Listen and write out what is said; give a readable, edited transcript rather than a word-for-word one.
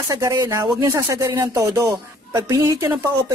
Sasagarin ha, huwag niyo sasagarin ng todo. Pag pinihit nyo ng pa-open